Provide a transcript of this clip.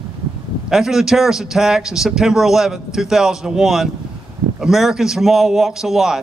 After the terrorist attacks of September 11, 2001, Americans from all walks of life